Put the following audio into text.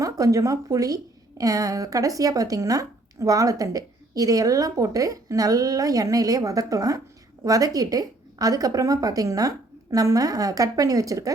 கொஞ்சமாக புளி, கடைசியாக பார்த்திங்கன்னா வாழைத்தண்டு, இதையெல்லாம் போட்டு நல்லா எண்ணெயிலே வதக்கலாம். வதக்கிட்டு அதுக்கப்புறமா பார்த்திங்கன்னா நம்ம கட் பண்ணி வச்சுருக்க.